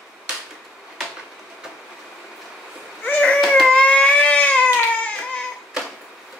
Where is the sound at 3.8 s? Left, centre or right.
Centre.